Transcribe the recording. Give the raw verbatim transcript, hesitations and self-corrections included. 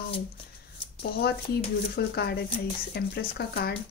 बहुत ही beautiful card है guys, empress का कार्ड।